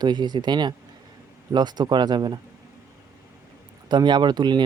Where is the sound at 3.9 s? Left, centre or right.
Right.